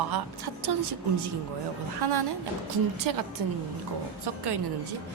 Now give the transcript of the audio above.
사천식 음식인 거예요. 그래서 하나는 약간 궁채 같은 거 섞여 있는 음식.